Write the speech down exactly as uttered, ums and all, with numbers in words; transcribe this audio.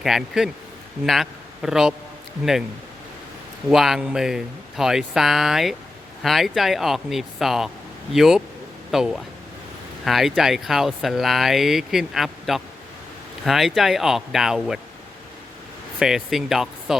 แขนขึ้น นักรบหนึ่ง วางมือถอยซ้าย หายใจออกหนีบศอก ยุบตัว หายใจเข้าสไลด์ขึ้น up dog หายใจออก downward facing dog.